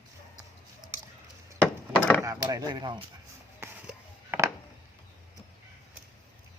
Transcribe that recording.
ขาดบ่ได้เลยพี่น้อง